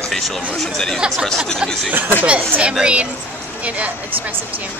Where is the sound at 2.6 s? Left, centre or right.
Centre.